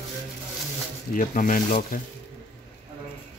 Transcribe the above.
ये अपना main lock है।